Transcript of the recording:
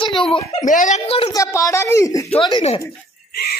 मेरे को तो पाड़ेगी थोड़ी ने।